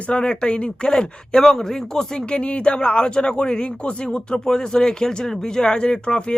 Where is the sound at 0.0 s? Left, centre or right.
Centre.